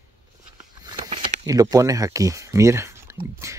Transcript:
Y lo pones aquí, mira.